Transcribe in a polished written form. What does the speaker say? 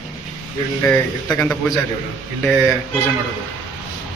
ಇಲ್ಲೇ ಇರ್ತಕ್ಕಂಥ ಪೂಜಾರಿ ಅವರು ಇಲ್ಲೇ ಪೂಜೆ ಮಾಡೋದು.